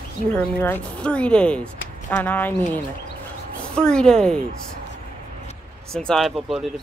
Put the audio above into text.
You heard me right, 3 days. And I mean 3 days since I've uploaded a